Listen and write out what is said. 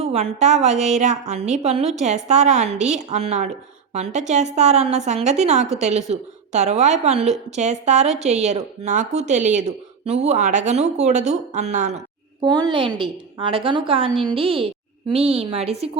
వంటా వగైరా అన్ని పనులూ చేస్తారా అండీ? అన్నాడు. వంట చేస్తారన్న సంగతి నాకు తెలుసు. తరువాయి పనులు చేస్తారో చెయ్యరో నాకు తెలియదు. నువ్వు అడగనూ కూడదు అన్నాను. పోన్లెండి, అడగను కానిండి. మీ మడిసి.